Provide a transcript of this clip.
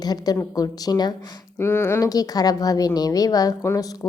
নির্ধারিত করছি না। অনেকেই খারাপভাবে নেবে বা কোনো স্কুল।